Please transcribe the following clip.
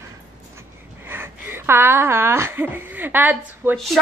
Ha ha. That's what you.